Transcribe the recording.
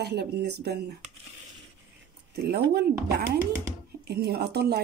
سهلة بالنسبة لنا. كنت الأول بعاني اني اطلع.